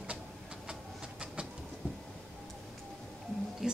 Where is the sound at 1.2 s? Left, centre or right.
Centre.